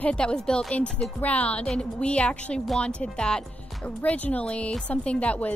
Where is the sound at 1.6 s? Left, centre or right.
Centre.